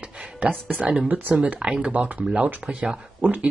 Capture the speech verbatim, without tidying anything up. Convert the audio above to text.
Das ist eine Mütze mit eingebautem Lautsprecher und